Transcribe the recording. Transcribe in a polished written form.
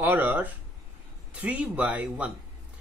Order 3 by 1.